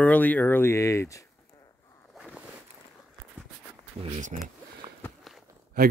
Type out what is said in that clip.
Early, early age. Look at this, man. I